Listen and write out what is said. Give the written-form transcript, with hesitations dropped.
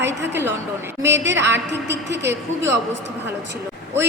ভাই থাকে লন্ডনে। মেয়েদের আর্থিক দিক থেকে খুবই অবস্থা ভালো ছিল। ওই